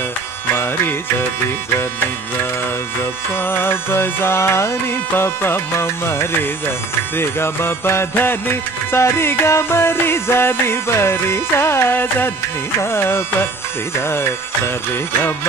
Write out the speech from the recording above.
మ రి స రి స ని స స ప ప స ని ప ప మ మ రి స రి గ మ ప ధ ని స రి గ మ రి స ని ప రి స స ని ద ప రి ద స రి గ మ.